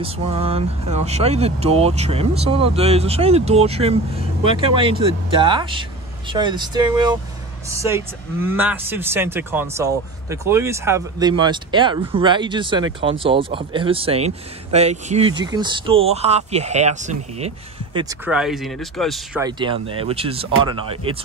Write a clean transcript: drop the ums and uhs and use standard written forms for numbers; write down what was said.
This one, and I'll show you the door trim. So what I'll do is I'll show you the door trim, work our way into the dash, show you the steering wheel, seats, massive center console. The Klugers have the most outrageous center consoles I've ever seen. They are huge. You can store half your house in here. It's crazy, and it just goes straight down there, which is, I don't know, it's